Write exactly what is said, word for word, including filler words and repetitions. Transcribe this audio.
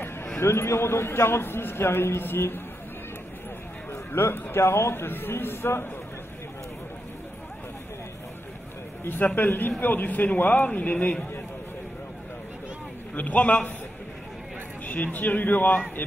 Le numéro donc quarante-six qui arrive ici. Le quarante-six. Il s'appelle Lipper du Fait Noir. Il est né le trois mars chez Thierry Lerat et